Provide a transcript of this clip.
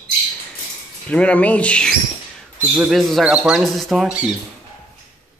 Primeiramente, os bebês dos agapornis estão aqui.